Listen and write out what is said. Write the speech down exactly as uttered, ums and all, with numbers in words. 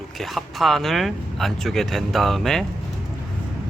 이렇게 합판을 안쪽에 댄 다음에.